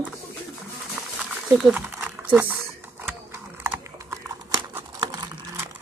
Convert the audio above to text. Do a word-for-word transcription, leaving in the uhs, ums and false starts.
Look at this.